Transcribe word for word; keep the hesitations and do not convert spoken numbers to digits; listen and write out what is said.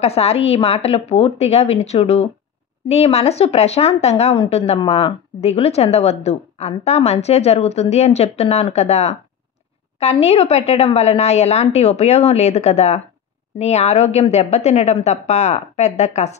ఒకసారి ఈ మాటలు పూర్తిగా వినిచూడు. నీ మనసు ప్రశాంతంగా ఉంటుందమ్మా. దిగులు చెందవద్దు, అంతా మంచే జరుగుతుంది అని చెప్తున్నాను కదా. కన్నీరు పెట్టడం వలన ఎలాంటి ఉపయోగం లేదు కదా. నీ ఆరోగ్యం దెబ్బతినడం తప్ప పెద్ద కష్టం.